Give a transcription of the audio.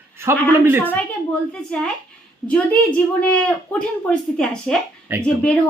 সবগুলো মিলেছে। সবাইকে বলতে চাই, যদি জীবনে কঠিন পরিস্থিতি আসে যে বের।